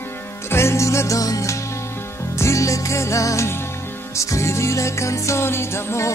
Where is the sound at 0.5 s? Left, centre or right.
Left.